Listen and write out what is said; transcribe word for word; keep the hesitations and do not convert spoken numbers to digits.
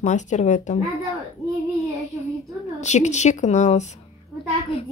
Мастер в этом. Надо не видеть еще в ютубе. Чик-чик на лысо. Вот так вот.